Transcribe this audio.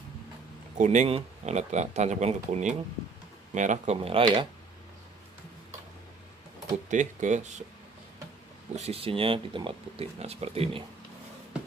Kuning Anda tancapkan ke kuning, merah ke merah ya, putih ke posisinya di tempat putih. Nah, seperti ini.